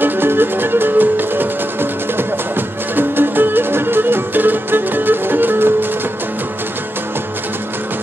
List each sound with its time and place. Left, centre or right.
0.0 s music: right